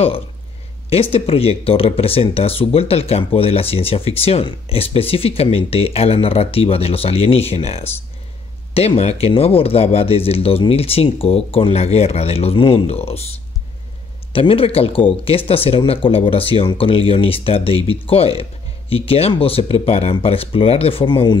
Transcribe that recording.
Este proyecto representa su vuelta al campo de la ciencia ficción, específicamente a la narrativa de los alienígenas, tema que no abordaba desde el 2005 con La Guerra de los Mundos. También recalcó que esta será una colaboración con el guionista David Koepp y que ambos se preparan para explorar de forma única.